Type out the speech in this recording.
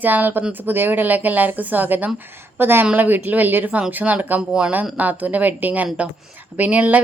Channel ഇന്നത്തെ പുതിയ വീഡിയോയിലേക്ക് എല്ലാവർക്കും സ്വാഗതം. അപ്പോൾ അതാ നമ്മളെ വീട്ടിൽ വലിയൊരു ഫംഗ്ഷൻ നടക്കാൻ പോവാണ്, നാത്തൂന്റെ വെഡ്ഡിങ് ആണ് കേട്ടോ. അപ്പോൾ ഇനിയുള്ള